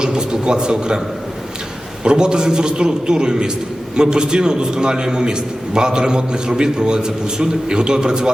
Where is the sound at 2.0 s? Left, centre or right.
Right.